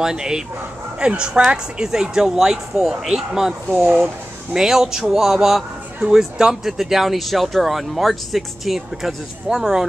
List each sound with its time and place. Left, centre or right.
0.0 s speech: centre
3.8 s speech: right
4.6 s speech: centre